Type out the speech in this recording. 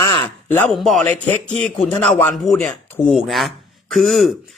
แล้วผมบอกเลยเทคที่คุณธนวันพูดเนี่ยถูกนะคือ